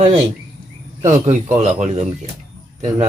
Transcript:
হয় নাই? তখন কই কমলা কলি আমি কে? না।